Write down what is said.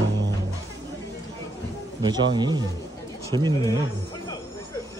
매장이 재밌네.